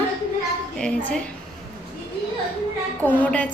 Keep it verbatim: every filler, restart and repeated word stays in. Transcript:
এই যে কোমোড আছে।